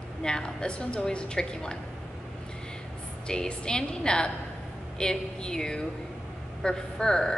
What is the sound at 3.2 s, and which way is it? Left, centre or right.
A woman's voice, centre.